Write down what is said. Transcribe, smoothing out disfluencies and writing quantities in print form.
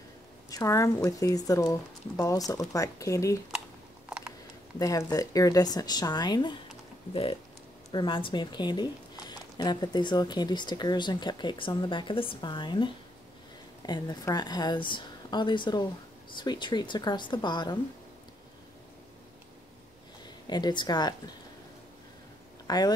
charm with these little balls that look like candy. They have the iridescent shine that reminds me of candy. And I put these little candy stickers and cupcakes on the back of the spine. And the front has all these little sweet treats across the bottom. And it's got eyelets.